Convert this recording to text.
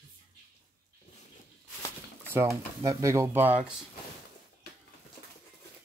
So that big old box.